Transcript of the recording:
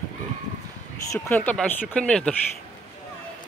السكان طبعا السكان ما يهدرش.